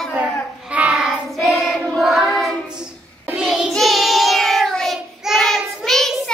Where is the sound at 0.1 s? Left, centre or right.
Centre.